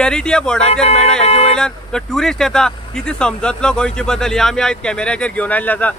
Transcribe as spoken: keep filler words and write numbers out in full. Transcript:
Charity ह्या बोर्डाचेर मेळना. हेजे वयल्यान जो ट्युरिस्ट येता कितें समजतलो गोंयचे बद्दल, हे आमी आयज कॅमेऱ्याचेर घेवन आयिल्ले आसा.